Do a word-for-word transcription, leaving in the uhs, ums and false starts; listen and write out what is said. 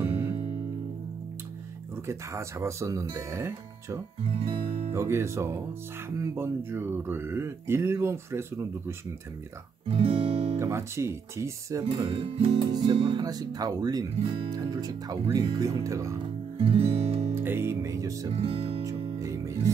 이렇게 다 잡았었는데, 그렇죠? 여기에서 삼 번 줄을 일 번 fret으로 누르시면 됩니다. 그러니까 마치 디 세븐을 디 세븐을 하나씩 다 올린, 한 줄씩 다 올린 그 형태가 A major seven입니다. 그렇죠? A major.